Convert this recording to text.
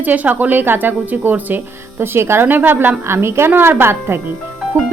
সকলেই কাচাকুচি করছে, তো সে কারণে ভাবলাম আমি কেন আর বাদ থাকি। খুব।